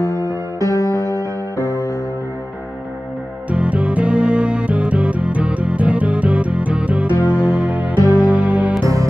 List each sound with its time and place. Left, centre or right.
0.6 s music: left
3.4 s music: centre